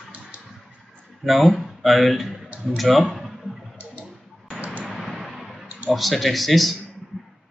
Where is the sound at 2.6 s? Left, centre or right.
Centre.